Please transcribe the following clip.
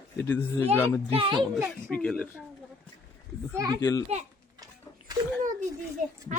এটি হচ্ছে গ্রামের দৃশ্য আমাদের বিকেলের। বিকেল।